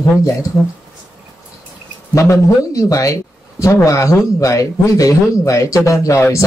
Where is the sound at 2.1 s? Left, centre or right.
Left.